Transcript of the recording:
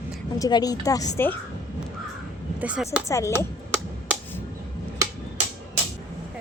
आमची गाडी इथं असते. तसंच चालले.